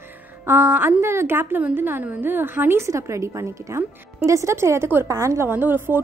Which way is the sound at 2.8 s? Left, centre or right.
Right.